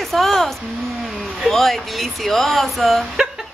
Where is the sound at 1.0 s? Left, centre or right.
Centre.